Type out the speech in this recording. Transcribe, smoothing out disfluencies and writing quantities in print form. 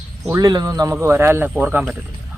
ഉള്ളിലൊന്നും നമുക്ക് വരാലിനെ കോർക്കാൻ പറ്റത്തില്ല.